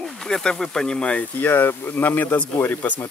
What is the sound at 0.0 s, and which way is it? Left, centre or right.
Speech, centre.